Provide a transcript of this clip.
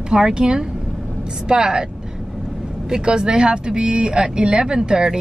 Parking spot because they have to be at 11:30.